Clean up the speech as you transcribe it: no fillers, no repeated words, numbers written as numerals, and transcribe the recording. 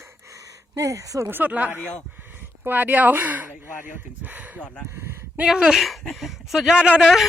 นี่สูงสุดละ วาเดียว วาเดียว อะไรวาเดียวถึงสุดยอดละ นี่ก็คือ สุดยอดแล้วนะ